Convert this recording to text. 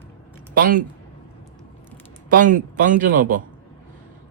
빵 주나 봐.